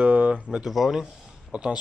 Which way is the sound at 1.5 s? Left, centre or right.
Right.